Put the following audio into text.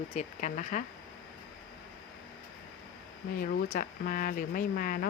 7 กันนะคะ ไม่รู้จะมาหรือไม่มาเนาะ